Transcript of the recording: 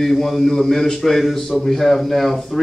One of the new administrators, so we have now three.